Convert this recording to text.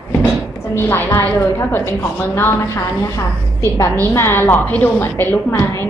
จะมีหลายลายเลยถ้าเกิดเป็นของเมืองนอกนะคะเนี่ยค่ะ ติดแบบนี้มาหลอกให้ดูเหมือนเป็นลูกไม้